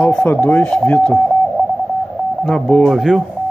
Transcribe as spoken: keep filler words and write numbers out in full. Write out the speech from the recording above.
Alfa dois Vitor. Na boa, viu?